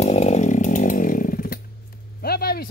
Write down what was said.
That baby's